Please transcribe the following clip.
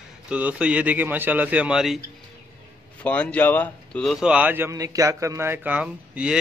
तो दोस्तों ये देखिए माशाल्लाह से हमारी फान जावा। तो दोस्तों आज हमने क्या करना है काम, ये।